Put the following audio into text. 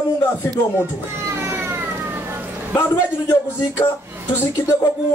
Ng'afiiddwa omuntu we. Bantu bangi tujja okuziika, tuziikiddeko.